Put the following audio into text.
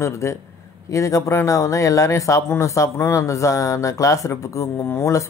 இதுக்கப்புறம் என்ன ஆகுதுன்னா, எல்லாரையும் சாப்பிடணும் சாப்பிடணும்னு அந்த கிளாஸ் ரெப்புக்கு உங்கள் மூளை.